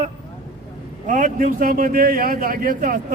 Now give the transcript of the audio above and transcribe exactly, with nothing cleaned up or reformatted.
आठ दिवसामध्ये या जागेचं हस्तांतरण.